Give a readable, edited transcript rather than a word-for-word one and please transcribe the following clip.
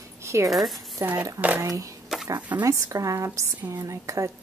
here that I got from my scraps, and I cut.